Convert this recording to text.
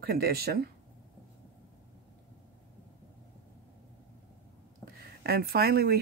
Condition. And finally, we